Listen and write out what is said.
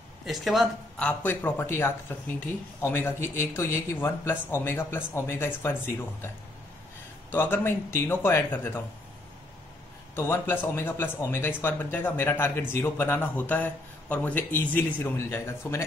इसके बाद आपको एक प्रॉपर्टी याद रखनी थी ओमेगा की, एक तो ये कि 1 plus omega plus omega square 0 होता है। तो अगर मैं इन तीनों को ऐड कर देता हूँ तो 1 plus omega plus omega square बन जाएगा। मेरा टारगेट 0 बनाना होता है और मुझे इजीली 0 मिल जाएगा। तो मैंने